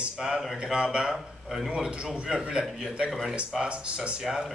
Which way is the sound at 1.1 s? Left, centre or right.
Centre.